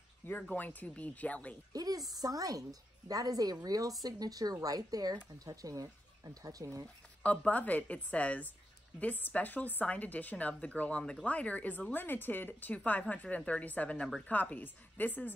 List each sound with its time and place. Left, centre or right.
0.3 s speech: centre
1.7 s speech: right
7.2 s a woman's voice: centre